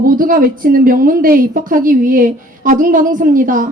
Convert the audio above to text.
모두가 외치는 명문대에 입학하기 위해 아둥바둥 삽니다.